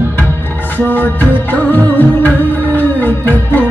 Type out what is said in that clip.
सोचता हूँ मैं कि तुम।